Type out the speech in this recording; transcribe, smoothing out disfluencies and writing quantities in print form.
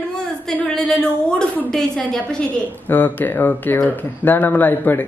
3 ദിവസത്തിന്റെ ഉള്ളിൽ load food കഴിച്ചാൽ മതി, അപ്പൊ ശരിയായി. Okay okay okay. ഇതാണ് നമ്മൾ ഐപാഡ്.